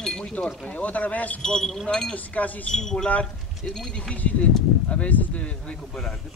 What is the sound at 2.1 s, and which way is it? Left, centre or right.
Speech, left.